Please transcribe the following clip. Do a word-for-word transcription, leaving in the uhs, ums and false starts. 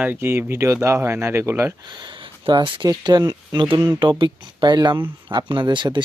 আর কি ভিডিও দেওয়া হয় না রেগুলার। তো আজকে একটা নতুন টপিক পাইলাম আপনাদের সাথে।